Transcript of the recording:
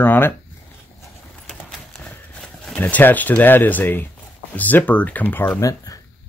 On it. And attached to that is a zippered compartment.